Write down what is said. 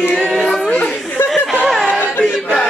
Happy.